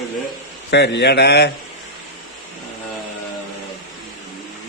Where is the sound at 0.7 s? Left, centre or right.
Left.